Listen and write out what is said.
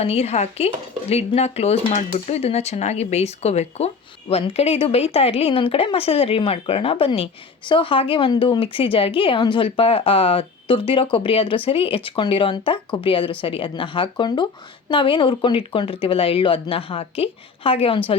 ನೀರು ಹಾಕಿ ಲಿಡ್ನ ಕ್ಲೋಸ್ ಮಾಡಿಬಿಟ್ಟು ಇದನ್ನು ಚೆನ್ನಾಗಿ ಬೇಯಿಸ್ಕೋಬೇಕು. ಒಂದು ಕಡೆ ಇದು ಬೇಯ್ತಾ ಇರಲಿ, ಇನ್ನೊಂದು ಕಡೆ ಮಸಾಲೆ ರೆಡಿ ಮಾಡ್ಕೊಳ್ಳೋಣ ಬನ್ನಿ. ಸೊ ಹಾಗೆ ಒಂದು ಮಿಕ್ಸಿ ಜಾರ್ಗೆ ಒಂದು ಸ್ವಲ್ಪ ತುರಿದಿರೋ ಕೊಬ್ಬರಿ ಆದರೂ ಸರಿ, ಹೆಚ್ಕೊಂಡಿರೋ ಅಂಥ ಕೊಬ್ಬರಿ ಆದರೂ ಸರಿ, ಅದನ್ನ ಹಾಕ್ಕೊಂಡು ನಾವೇನು ಹುರ್ಕೊಂಡು ಇಟ್ಕೊಂಡಿರ್ತೀವಲ್ಲ ಎಳ್ಳು, ಅದನ್ನ ಹಾಕಿ ಹಾಗೆ ಒಂದು ಸ್ವಲ್ಪ.